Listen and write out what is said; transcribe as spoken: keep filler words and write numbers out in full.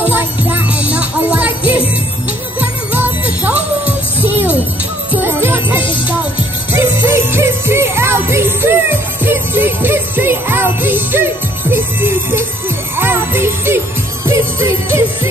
Like that and not like this. When you're gonna love the gold. Seal to the next episode. P C P C L B C P C P C L B C P C P C L B C P C P C.